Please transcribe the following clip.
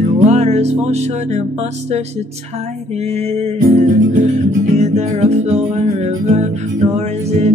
The waters won't show the monsters it's hiding. Neither a flowing river, nor is it.